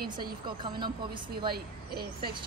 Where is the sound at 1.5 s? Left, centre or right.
Right.